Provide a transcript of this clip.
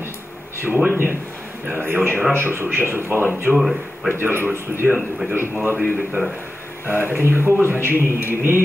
Сегодня я очень рад, что участвуют волонтеры, поддерживают студенты, поддерживают молодые доктора. Это никакого значения не имеет.